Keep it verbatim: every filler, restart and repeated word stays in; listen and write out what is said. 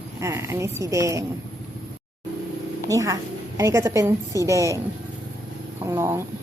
อ่า อันนี้สีแดง นี่ค่ะ อันนี้ก็จะเป็นสีแดงของน้อง